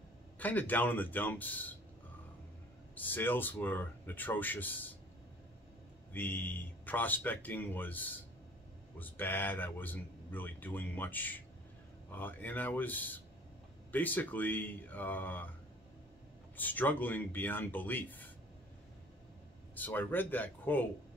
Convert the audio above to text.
Kind of down in the dumps. Sales were atrocious. The prospecting was bad. I wasn't really doing much. And I was basically struggling beyond belief. So I read that quote.